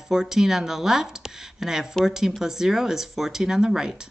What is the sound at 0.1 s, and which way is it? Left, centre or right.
Speech, centre.